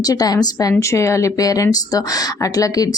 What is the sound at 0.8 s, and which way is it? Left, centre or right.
Speech, left.